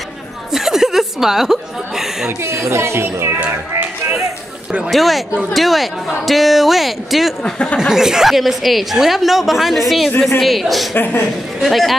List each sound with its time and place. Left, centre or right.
0.5 s chuckle: centre
2.4 s a woman's voice: right
4.8 s a woman's voice: centre
11.0 s a woman's voice: left
11.6 s a woman's voice: centre